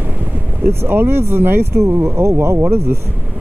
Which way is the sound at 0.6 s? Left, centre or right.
Right.